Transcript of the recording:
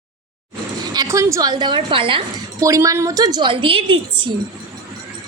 এখন জল দেওয়ার পালা, পরিমাণ মতো জল দিয়ে দিচ্ছি।